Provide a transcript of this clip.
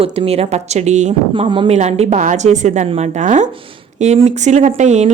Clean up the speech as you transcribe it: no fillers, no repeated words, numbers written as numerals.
కొత్తిమీర పచ్చడి మా అమ్మమ్మ ఇలాంటివి బాగా చేసేదన్నమాట. ఈ మిక్సీలు గట్టా ఏం.